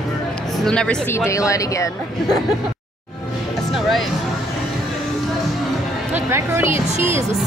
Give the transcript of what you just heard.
You'll never see daylight again. That's not right. Look, macaroni and cheese with